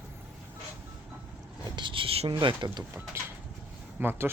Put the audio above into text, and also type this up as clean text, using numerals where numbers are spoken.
এটা হচ্ছে সুন্দর একটা দোপাট্টা, মাত্র।